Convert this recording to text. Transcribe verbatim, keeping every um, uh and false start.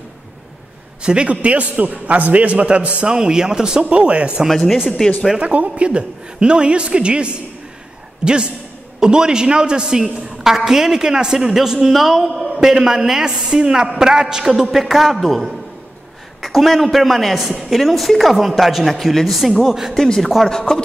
Você vê que o texto, às vezes, uma tradução, e é uma tradução boa essa, mas nesse texto ela está corrompida. Não é isso que diz. Diz, no original diz assim: aquele que é nascido de Deus não permanece na prática do pecado. Como é não permanece? Ele não fica à vontade naquilo. Ele diz: Senhor, tem misericórdia, cobre.